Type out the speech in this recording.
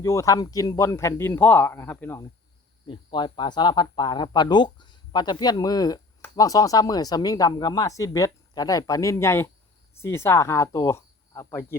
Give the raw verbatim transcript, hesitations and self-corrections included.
อยู่ทำกินบนแผ่นดินพ่อนะครับ พี่น้องนี่ นี่ปล่อยปลาสารพัดปลานะครับปลาดุกปลาตะเพียนมือวางสองสามมือสมิงดำกับมาซีเบ็ดก็ได้ปลานิ่นใหญ่ ซีซ่าหาตัวเอาไปกิน